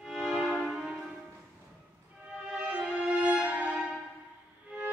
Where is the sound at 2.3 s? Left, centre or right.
Centre.